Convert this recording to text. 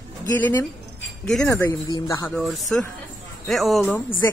Gelinim, gelin adayım diyeyim daha doğrusu. Ve oğlum.